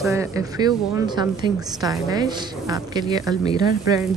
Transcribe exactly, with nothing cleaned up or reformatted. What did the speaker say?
If you want something stylish, आपके लिए अलमीरा ब्रांड।